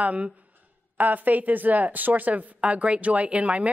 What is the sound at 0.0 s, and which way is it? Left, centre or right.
A woman's voice, right.